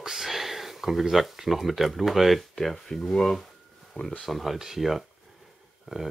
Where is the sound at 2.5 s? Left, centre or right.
Centre.